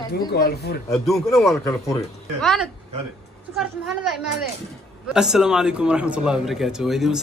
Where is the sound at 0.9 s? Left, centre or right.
Centre.